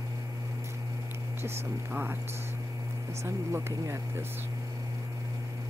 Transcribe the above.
Just some thoughts as I'm looking at this.